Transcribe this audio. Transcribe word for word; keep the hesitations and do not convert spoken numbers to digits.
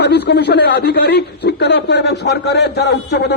Service কমিশনের আধিকারিক, শিক্ষা দপ্তর এবং সরকারের যারা উচ্চপদস্থ।